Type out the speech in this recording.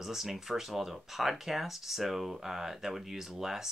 Was listening first of all to a podcast, so that would use less.